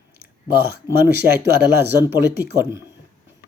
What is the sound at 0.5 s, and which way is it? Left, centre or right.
A man's voice, right.